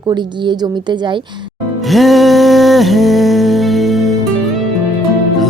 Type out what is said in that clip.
করি, গিয়ে জমিতে যাই।